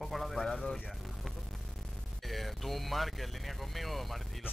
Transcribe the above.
Poco a la derecha Parados tuya. Tú, Mark, en línea conmigo, y los